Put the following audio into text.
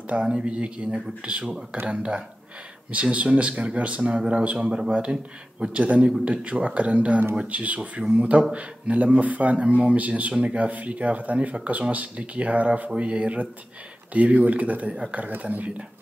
Ta'anii biyya keenya guddisuu akka danda'an, miseensonnis gargaarsa nama biraa osoo hin barbaadin hojjetanii guddachuu akka danda'an hubachiisuuf yommuu ta'u, inni lammaffaan immoo miseensonni gaaffii gaafataniif akkasumas liqii haaraa fooyya'e irratti deebii walqixa ta'e akka argataniifidha.